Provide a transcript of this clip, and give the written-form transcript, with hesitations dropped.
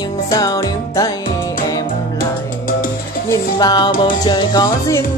Nhưng sao níu tay em lại, nhìn vào bầu trời có riêng.